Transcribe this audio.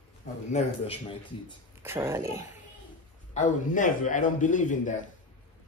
I will never brush my teeth. Cranny. I will never. I don't believe in that.